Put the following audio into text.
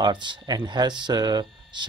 And has